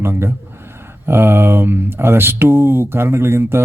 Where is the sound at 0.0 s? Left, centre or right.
Right.